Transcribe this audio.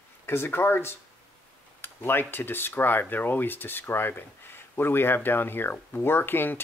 Because the cards like to describe. They're always describing. What do we have down here? Working.